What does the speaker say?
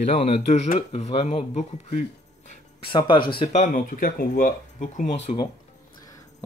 Et là, on a deux jeux vraiment beaucoup plus sympas, je sais pas, mais en tout cas qu'on voit beaucoup moins souvent.